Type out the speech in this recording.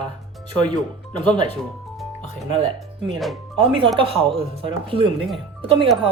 โชยุน้ำส้มสายชู โอเค นั่นแหละ มีอะไร อ๋อ มีซอสกะเพราเออ ซอสกะเพราลืมได้ไง แล้วก็มีกะเพรา